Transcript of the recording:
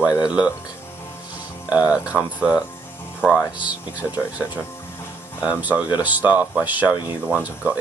Way they look, comfort, price, etc, etc. So I'm going to start off by showing you the ones I've got.